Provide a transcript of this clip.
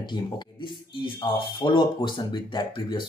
Team. Okay, this is a follow-up question with that previous.